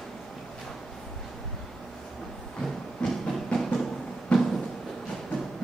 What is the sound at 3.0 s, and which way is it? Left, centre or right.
Train, left.